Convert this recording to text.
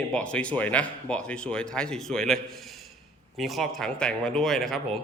เบาะสวยๆนะ เบาะสวยๆ ท้ายสวยๆเลย มีครอบถังแต่งมาด้วยนะครับผม